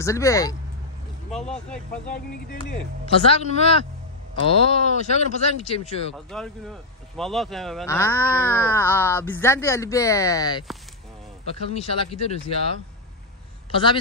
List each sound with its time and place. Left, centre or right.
0.0 s a man's voice: centre
3.1 s speech: centre
6.1 s a man's voice: centre
13.7 s speech: centre